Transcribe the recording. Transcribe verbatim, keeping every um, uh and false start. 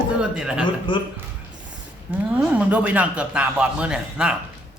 ซื้อรถนี่แหละ รุดรุด อืมมึงดูไปนั่งเกือบตาบอดมือเนี่ยน่า